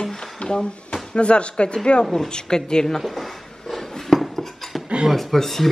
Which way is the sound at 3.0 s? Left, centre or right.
Centre.